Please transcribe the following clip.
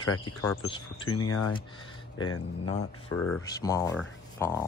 Trachycarpus fortunei and not for smaller palms.